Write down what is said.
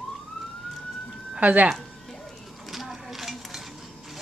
How's that?